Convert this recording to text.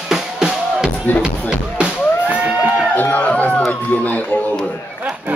It's a beautiful thing. And now it has my DNA all over it.